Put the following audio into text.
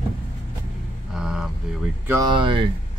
There we go.